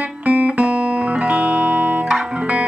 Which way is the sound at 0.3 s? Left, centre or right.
Right.